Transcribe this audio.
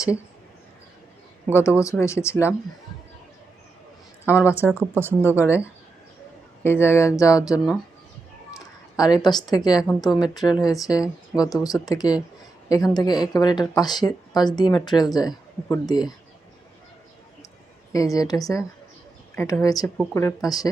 গত বছর এসেছিলাম। আমার বাচ্চারা খুব পছন্দ করে এই জায়গায় যাওয়ার জন্য। আর এই পাশ থেকে এখন তো মেট্রো রেল হয়েছে গত বছর থেকে, এখান থেকে একেবারে এটার পাশ দিয়ে মেট্রো রেল যায় উপর দিয়ে। এই যে এটা হয়েছে পুকুরের পাশে।